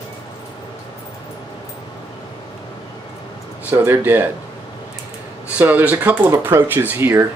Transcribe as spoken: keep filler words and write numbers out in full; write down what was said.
So they're dead. So there's a couple of approaches here.